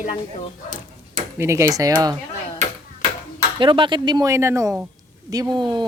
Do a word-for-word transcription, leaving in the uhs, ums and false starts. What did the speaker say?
Lang to. Binigay sa'yo. Pero bakit di mo inano? Di mo.